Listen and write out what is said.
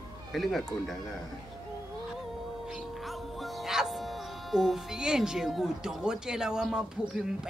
Elingaqondakali. Yazi ufike nje kudokotela wamaphupho impela.